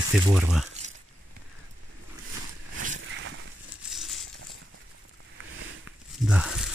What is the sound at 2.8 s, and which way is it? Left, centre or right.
Vehicle, right.